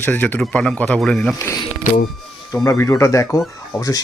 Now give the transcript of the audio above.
সাথে যতটুকু পারলাম কথা বলে নিলাম। তো তোমরা ভিডিওটা দেখো অবশ্যই।